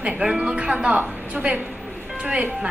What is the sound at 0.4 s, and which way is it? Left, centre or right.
A woman's voice, right.